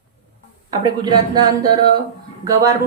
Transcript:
આપણે ગુજરાતના અંદર ગવારનું.